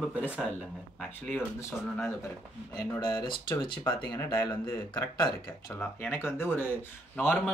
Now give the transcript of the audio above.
பெருசாக இல்லைங்க. ஆக்சுவலி வந்து சொல்லணும்னா இதை பாரு, என்னோட ரெஸ்ட்டை வச்சு பார்த்தீங்கன்னா டயல் வந்து கரெக்டாக இருக்குது. ஆக்சுவலாக எனக்கு வந்து ஒரு நார்மல்.